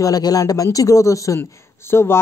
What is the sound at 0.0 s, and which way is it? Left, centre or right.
Speech, left.